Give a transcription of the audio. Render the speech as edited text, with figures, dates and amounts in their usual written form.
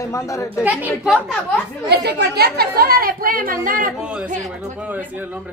¿Qué te importa vos? Es que cualquier persona le puede mandar a No puedo decir, güey, no puedo decir el nombre.